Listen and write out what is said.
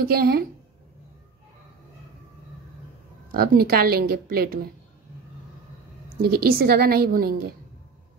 चुके हैं, अब निकाल लेंगे प्लेट में। देखिए इससे ज़्यादा नहीं भुनेंगे।